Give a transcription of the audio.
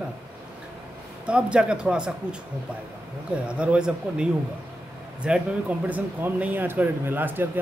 तब जाके थोड़ा सा कुछ हो पाएगा। ओके, अदरवाइज आपको नहीं होगा। जैट में भी कंपटीशन कम नहीं है आज का डेट में। लास्ट ईयर के।